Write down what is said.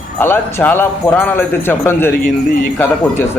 అలా చాలా పురాణాలు అయితే చెప్పడం జరిగింది ఈ కథకు వచ్చేసరికి.